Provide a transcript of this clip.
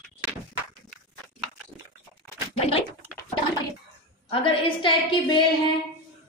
अगर इस टाइप की बेल है।